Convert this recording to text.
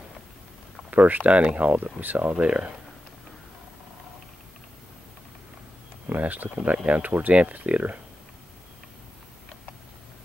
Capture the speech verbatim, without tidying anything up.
First dining hall that we saw there. Nice looking back down towards the amphitheater.